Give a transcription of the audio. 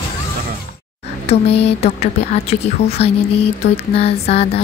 तो मैं डॉक्टर पे आ चुकी हूँ फाइनली। तो इतना ज़्यादा।